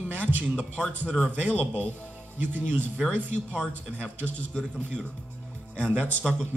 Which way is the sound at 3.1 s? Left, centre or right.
Right.